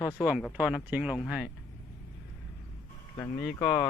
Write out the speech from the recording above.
ท่อส้วมกับท่อน้ำทิ้งลงให้ หลังนี้ก็